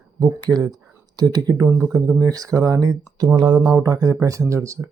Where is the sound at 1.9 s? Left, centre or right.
Right.